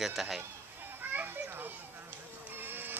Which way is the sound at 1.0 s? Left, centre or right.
Right.